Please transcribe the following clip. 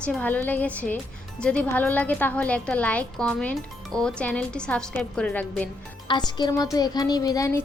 ভালো লেগেছে। যদি ভালো লাগে তাহলে একটা লাইক, কমেন্ট ও চ্যানেলটি সাবস্ক্রাইব করে রাখবেন। আজকের মতো এখানেই বিদায় নিচ্ছি।